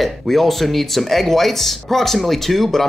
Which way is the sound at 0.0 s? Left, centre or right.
Centre.